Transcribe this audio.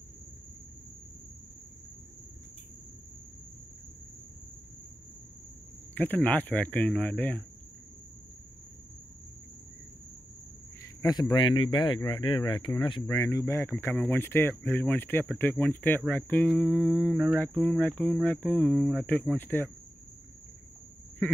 That's a nice raccoon right there. That's a brand new bag right there, raccoon. That's a brand new bag. I'm coming one step. Here's one step. I took one step, raccoon, a raccoon, raccoon, raccoon. I took one step.